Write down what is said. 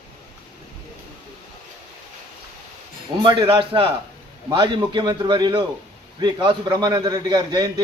ఉమ్మడి రాష్ట్ర మాజీ ముఖ్యమంత్రి వర్యులు శ్రీ కాసు బ్రహ్మానందరెడ్డి గారి జయంతి.